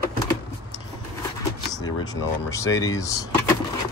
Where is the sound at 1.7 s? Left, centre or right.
Centre.